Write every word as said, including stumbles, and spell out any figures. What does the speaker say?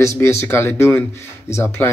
This basically doing is applying.